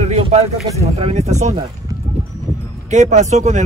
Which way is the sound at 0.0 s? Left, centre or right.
Right.